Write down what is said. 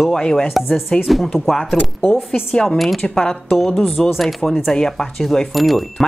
Do iOS 16.4 oficialmente para todos os iPhones aí a partir do iPhone 8.